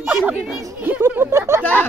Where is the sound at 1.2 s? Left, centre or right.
Right.